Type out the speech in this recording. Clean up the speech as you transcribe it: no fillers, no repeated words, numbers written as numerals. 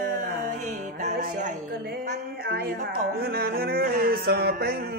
Ơi, ta lai hảy păn pi báu póng. ꞌNớ ꞌnớ ơi, so ꞌpéng